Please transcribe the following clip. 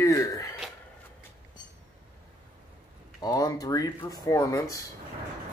Here, On3 Performance.